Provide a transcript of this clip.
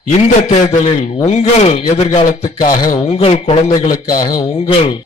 இந்த தேர்தலில் உங்கள் எதிர்காலத்துக்காக, உங்கள் குழந்தைகளுக்காக, உங்கள்